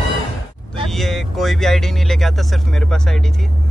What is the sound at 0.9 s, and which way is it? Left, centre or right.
Speech, centre.